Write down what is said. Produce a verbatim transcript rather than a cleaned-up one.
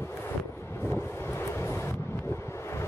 (no speech)